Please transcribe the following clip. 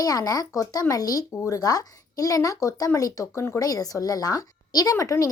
கொத்தமல்லி ஊறுகாய் இல்லைன்னா கொத்தமல்லி தொக்குன்னு கூட இதை சொல்லலாம். இதை மட்டும் நீங்கள்